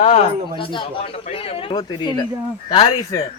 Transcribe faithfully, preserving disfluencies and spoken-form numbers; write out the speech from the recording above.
தெரியல. பாரிஸ்.